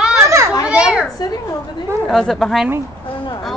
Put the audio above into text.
Mama! Over there. It's sitting over there. Oh, is it behind me? I don't know.